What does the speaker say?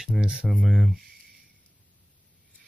Самое.